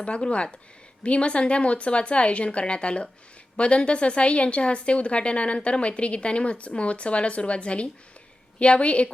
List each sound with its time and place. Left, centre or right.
0.0 s a woman's voice: left